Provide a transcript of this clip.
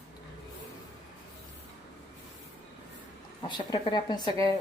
अशा प्रकारे आपण सगळ्या.